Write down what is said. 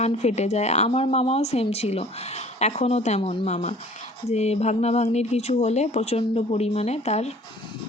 ফেটে যায়। আমার মামাও সেম ছিল, এখনও তেমন মামা, যে ভাগ্না ভাগ্নির কিছু হলে প্রচণ্ড পরিমাণে তার।